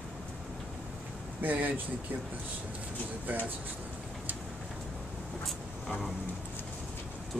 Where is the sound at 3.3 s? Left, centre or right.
Right.